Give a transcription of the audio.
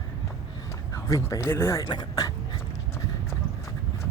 วิ่งไปเรื่อยๆนะครับ